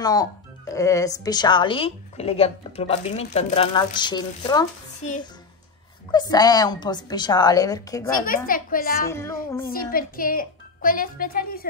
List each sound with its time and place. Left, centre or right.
0.0 s speech: centre
5.0 s a child's voice: left
6.1 s speech: centre
8.5 s a woman's voice: left